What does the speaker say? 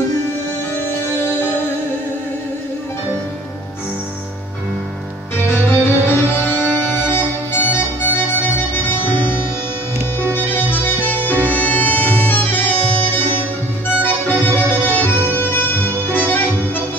(no speech)